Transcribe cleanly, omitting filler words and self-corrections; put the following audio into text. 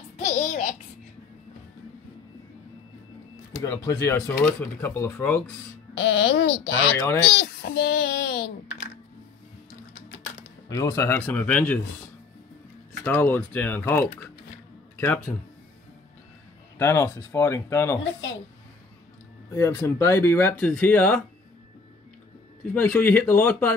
T-Rex. We got a Plesiosaurus with a couple of frogs. And we got this thing. We also have some Avengers. Star-Lord's down, Hulk, Captain. Thanos is fighting Thanos. Look at him. We have some baby raptors here. Just make sure you hit the like button.